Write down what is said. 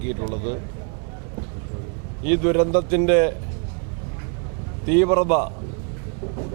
ഈ ദുരന്തത്തിന്റെ തീവ്രത.